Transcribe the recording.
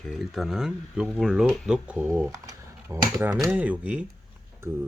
일단은 요 부분을 넣고 그 다음에 여기 그